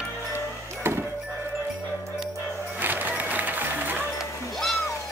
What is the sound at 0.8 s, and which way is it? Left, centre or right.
Music, right.